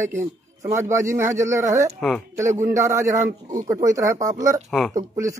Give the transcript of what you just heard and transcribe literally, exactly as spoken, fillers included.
समाजवादी में है जले रहे। हाँ। चले गुंडा राज रहा, कटवाइत रहे पापलर। हाँ। तो पुलिस।